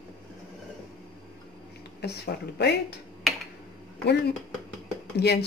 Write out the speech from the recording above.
أصفر البيض. Bien.